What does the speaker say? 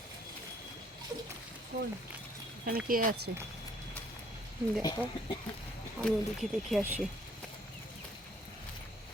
এখানে কে আছে? দেখো, আমি ওদিকে দেখে আসি।